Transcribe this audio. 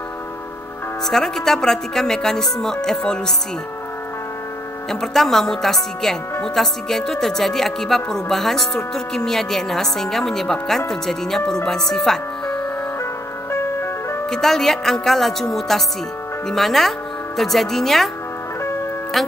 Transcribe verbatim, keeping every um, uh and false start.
Sekarang kita perhatikan mekanisme evolusi. Yang pertama, mutasi gen. Mutasi gen itu terjadi akibat perubahan struktur kimia D N A sehingga menyebabkan terjadinya perubahan sifat. Kita lihat angka laju mutasi, di mana terjadinya